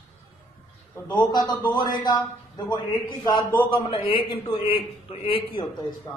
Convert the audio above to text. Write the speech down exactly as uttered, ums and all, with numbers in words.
तो दो का तो दो रहेगा, देखो एक की घात दो का मतलब एक इंटू एक, तो एक ही होता है इसका।